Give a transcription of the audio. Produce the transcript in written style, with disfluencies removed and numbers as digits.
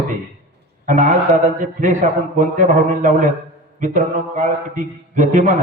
होते आणि आज दादांचे फ्लेक्स आपण कोणत्या भावनेने लावलेत? मित्रांनो, काळ किती गतिमान.